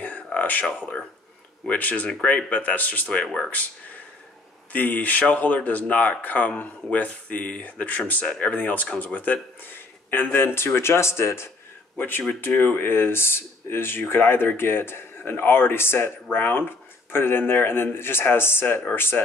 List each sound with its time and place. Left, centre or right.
0.0 s a sound: left
1.7 s speech: left
4.7 s speech: left
12.0 s speech: left